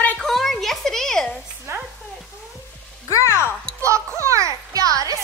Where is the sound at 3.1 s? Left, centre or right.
Left.